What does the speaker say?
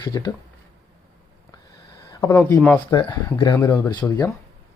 അപ്പോൾ നമുക്ക് ഈ മാസത്തെ ഗ്രഹനില ഒന്ന് പരിശോധിക്കാം.